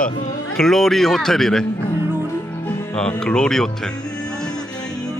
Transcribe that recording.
글로리 호텔이래. 어, 글로리 호텔.